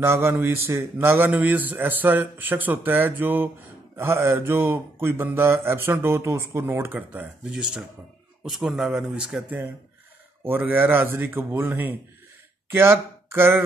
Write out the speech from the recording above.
नागा नवीस से। नागा नवीस ऐसा शख्स होता है जो कोई बंदा एब्सेंट हो तो उसको नोट करता है रजिस्टर पर, उसको नागा नवीस कहते हैं। और गैर हाजिरी कबूल नहीं। क्या कर।